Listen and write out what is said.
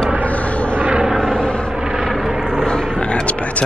That's better.